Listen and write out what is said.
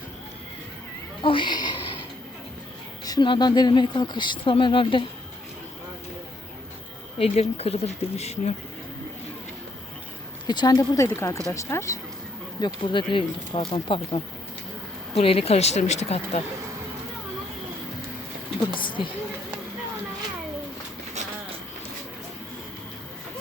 Ay. Şunlardan denemeye kalkışsam herhalde ellerim kırılır diye düşünüyorum. Geçen de buradaydık arkadaşlar. Yok, burada değildik, pardon pardon. Burayı karıştırmıştık hatta. Burası değil.